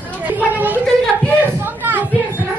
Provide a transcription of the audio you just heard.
Y cuando mamita diga pies, los pies.